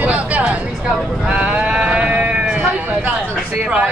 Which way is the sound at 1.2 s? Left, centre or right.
Centre.